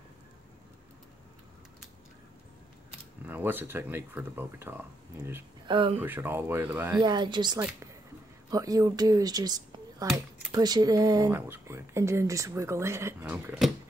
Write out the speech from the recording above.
Now, what's the technique for the Bogota? You just push it all the way to the back? Yeah, just like what you'll do is just like push it in. Well, that was quick. And then just wiggle it. Okay.